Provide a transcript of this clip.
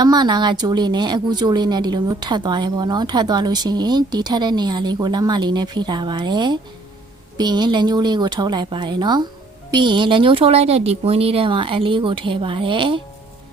လက်မနာကကြိုးလေးနဲ့အခုကြိုးလေးနဲ့ဒီလိုမျိုးထပ်သွားတယ်ပေါ့နော်။ထပ်သွားလို့ရှိရင်ဒီထပ်တဲ့နေရာလေးကိုလက်မလေးနဲ့ဖိထားပါတယ်။ပြီးရင်လက်ညှိုးလေးကိုထုတ်လိုက်ပါတယ်နော်။ပြီးရင်လက်ညှိုးထုတ်လိုက်တဲ့ဒီကွင်းလေးထဲမှာအလေးကိုထည့်ပါတယ်။